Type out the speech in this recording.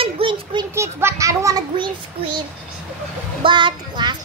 Green screen kids, but I don't want a green screen. But class.